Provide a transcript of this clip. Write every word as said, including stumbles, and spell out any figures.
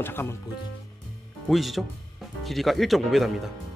잠깐만 보여드릴게요. 보이시죠? 길이가 일 점 오 미터입니다.